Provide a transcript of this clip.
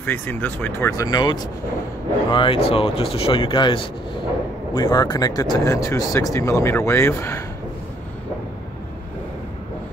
Facing this way towards the nodes. All right, so just to show you guys, we are connected to N2 60 millimeter wave.